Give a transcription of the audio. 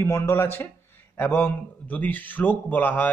মণ্ডল আছে এবং যদি শ্লোক বলা হয়।